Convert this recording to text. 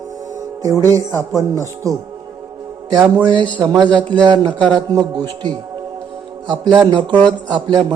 तेवढे आपण नसतो. त्यामुळे समाजातल्या नकारात्मक गोष्टी आपल्या नकळत आपल्या.